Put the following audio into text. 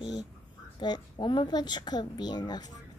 But one more punch could be enough.